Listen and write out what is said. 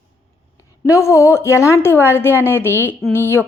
నువ్వు ఎలాంటి వారిది అనేది నీ యొక్క.